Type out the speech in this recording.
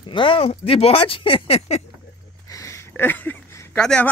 Não, de bote. Cadê a